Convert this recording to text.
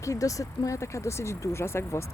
Moja taka dosyć duża zagwozdka.